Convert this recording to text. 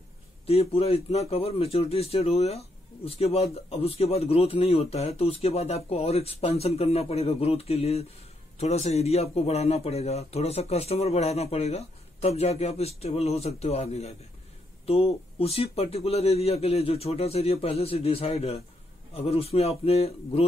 तो ये पूरा इतना cover maturity state हो गया। उसके बाद ग्रोथ नहीं होता है, तो उसके बाद आपको और एक्सपांशन करना पड़ेगा ग्रोथ के लिए, थोड़ा सा एरिया आपको बढ़ाना पड़ेगा, थोड़ा सा कस्टमर बढ़ाना पड़ेगा, तब जाके आप स्टेबल हो सकते हो आगे जाके। तो उसी पर्टिकुलर एरिया के लिए जो छोटा सा एरिया पहले से डिसाइड है, अगर उसमें आपने ग्रोथ।